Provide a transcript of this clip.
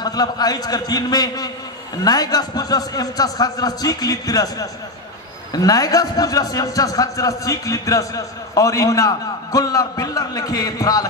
मतलब आइज कर दिन में नैगस पुजरस एमचस खजरस चीक लिद्रस, नैगस पुजरस एमचस खजरस चीक लिद्रस और इन्ना गोल्लर बेल्लर लेखे एथरा।